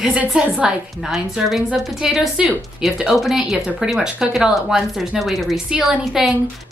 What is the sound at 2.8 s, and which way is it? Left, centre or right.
A woman's voice, centre.